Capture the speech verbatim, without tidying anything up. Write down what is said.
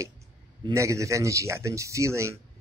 Negative energy. I've been feeling